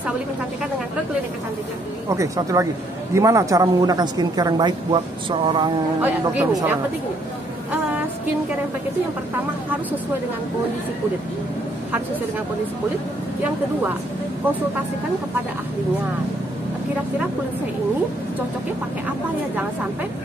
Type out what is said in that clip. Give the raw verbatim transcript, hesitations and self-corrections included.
Bisa beli kecantikan dengan ke klinik kecantikan. Oke, satu lagi. Gimana cara menggunakan skincare yang baik buat seorang Oh ya, gini, dokter misalnya? Yang penting gini. Uh, skincare yang baik itu yang pertama harus sesuai dengan kondisi kulit. Harus sesuai dengan kondisi kulit. Yang kedua, konsultasikan kepada ahlinya. Kira-kira kulit saya ini cocoknya pakai apa ya? Jangan sampai.